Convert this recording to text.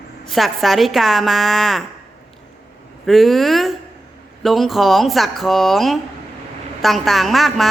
สักสาริกามา หรือ ลงของสักของ ต่างๆมากมาย